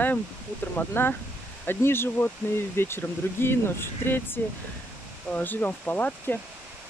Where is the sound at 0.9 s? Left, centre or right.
Left.